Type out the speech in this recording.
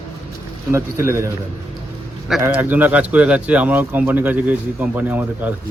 তোমরা কিসে লেগে যাবে তাহলে? একজনা কাজ করে গেছে, আমরাও কোম্পানির কাছে গেছি, কোম্পানি আমাদের কাজ।